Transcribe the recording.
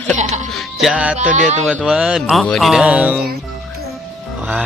Jatuh dia teman-teman. Wadidaw. Wah.